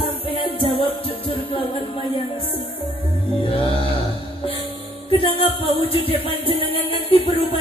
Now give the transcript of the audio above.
Sampean jawab jujur kelawan Mayangsi. Iya. Kenapa wujudnya panjenengan nanti berubah?